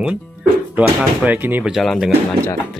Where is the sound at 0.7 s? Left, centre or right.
Right.